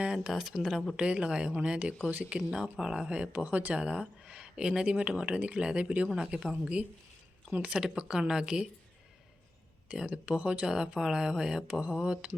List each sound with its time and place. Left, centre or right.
0.0 s speech: centre
0.9 s speech: right
2.5 s speech: centre
3.1 s speech: right
3.8 s speech: right
6.1 s speech: centre
9.9 s speech: centre